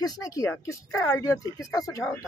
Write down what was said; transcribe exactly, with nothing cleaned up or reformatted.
किसने किया, किसका आइडिया थी, किसका सुझाव था?